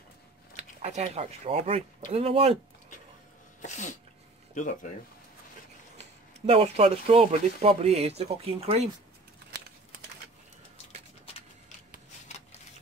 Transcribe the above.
I taste like strawberry. I don't know why. Do that thing. No, I was trying the strawberry. This probably is the cookie and cream.